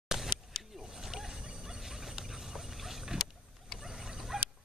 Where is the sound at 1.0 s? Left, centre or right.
Centre.